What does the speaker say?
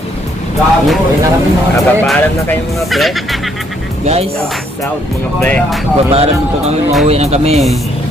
Uwi na kami mga pre. Papaalam na kayo mga pre. Guys, Out mga pre. Magpapaalam na po kami, mauwi na kami.